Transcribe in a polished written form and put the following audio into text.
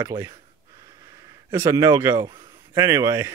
Ugly. It's a no-go. Anyway.